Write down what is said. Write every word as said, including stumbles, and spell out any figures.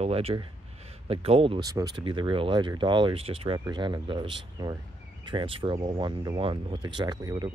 Ledger. Like gold was supposed to be the real ledger. Dollars just represented those, or transferable one to one with exactly what it